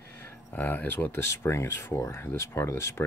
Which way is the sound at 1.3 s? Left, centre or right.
Left.